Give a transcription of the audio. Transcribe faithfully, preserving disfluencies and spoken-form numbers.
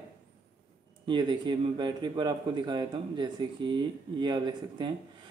ये देखिए, मैं बैटरी पर आपको दिखा देता हूँ, जैसे कि ये आप देख सकते हैं।